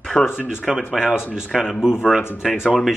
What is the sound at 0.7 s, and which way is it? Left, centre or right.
Speech, centre.